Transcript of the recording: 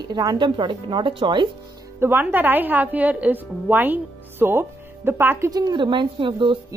Random product, not a choice. The one that I have here is Wine Soap. The packaging reminds me of those